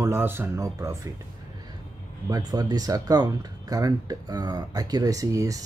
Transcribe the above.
Loss and no profit. But for this account, current accuracy is